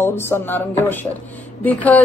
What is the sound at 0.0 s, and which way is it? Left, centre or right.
A woman's voice, centre.